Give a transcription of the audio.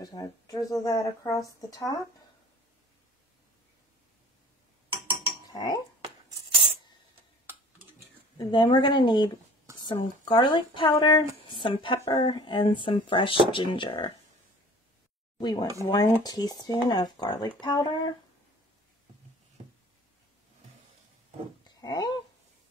Just going to drizzle that across the top. Okay. Then we're going to need some garlic powder, some pepper, and some fresh ginger. We want 1 teaspoon of garlic powder. Okay.